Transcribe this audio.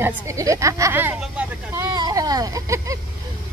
আছে। হ্যাঁ।